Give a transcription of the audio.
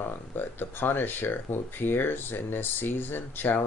But the Punisher, who appears in this season,